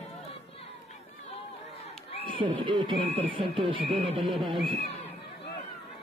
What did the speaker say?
सिर्फ एक रन पर संतोष दोनों बल्लेबाज।